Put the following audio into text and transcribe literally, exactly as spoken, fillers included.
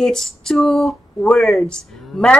It's two words.